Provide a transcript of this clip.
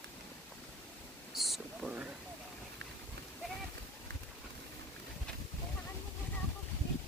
Super.